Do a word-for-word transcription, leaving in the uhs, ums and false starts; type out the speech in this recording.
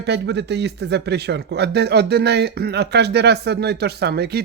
Опять будете їсти запрещенку. Одне, одне, а кожен раз одно і те ж саме. Який